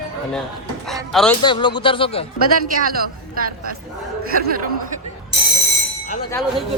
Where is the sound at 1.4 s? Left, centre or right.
Centre.